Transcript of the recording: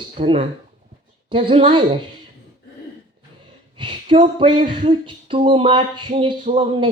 Істина. Ти знаєш, що пишуть тлумачні словники?